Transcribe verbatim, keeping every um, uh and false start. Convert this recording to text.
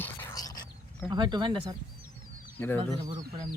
আবার একটু ভেন্ডা স্যার। এটা বড় করে।